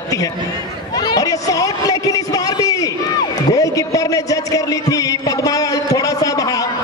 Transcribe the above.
है और ये शॉट, लेकिन इस बार भी गोलकीपर ने जज कर ली थी। पद्मा थोड़ा सा वहां।